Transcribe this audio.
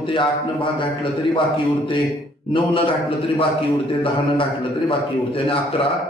8 न भाग घातलं तरी बाकी उरते, 9 न घातलं तरी बाकी उरते, 10 न घातलं तरी बाकी उरते आणि 11.